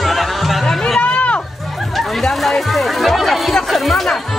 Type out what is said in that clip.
¡Ramiro! ¿Dónde anda este? Mira su hermana.